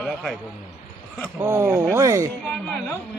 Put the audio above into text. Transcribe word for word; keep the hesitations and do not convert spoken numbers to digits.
แล้วไข่กู โอ้ย